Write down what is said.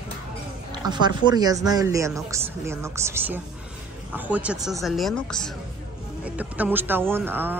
А фарфор я знаю Ленокс. Ленокс все охотятся за Ленокс. Это потому что он